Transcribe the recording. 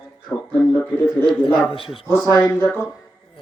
সব পিণ্ড কেটে ফেলে দিলাম। হোসাইন যখন